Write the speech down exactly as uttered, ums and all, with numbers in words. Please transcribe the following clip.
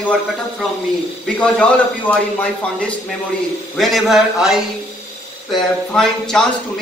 You are cut off from me, because all of you are in my fondest memory. Whenever I uh, find chance to